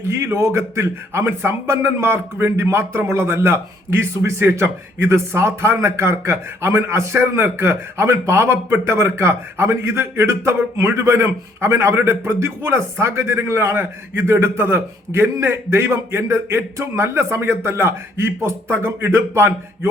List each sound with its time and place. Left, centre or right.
0.1 s a man's voice: right